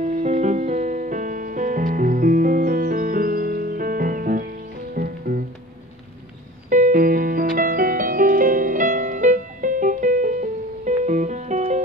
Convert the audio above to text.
(no speech)